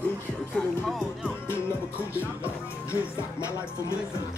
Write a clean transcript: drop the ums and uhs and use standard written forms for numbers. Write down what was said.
Gucci. I'm chilling with the beating up a coochie. Drizzy, my life a movie.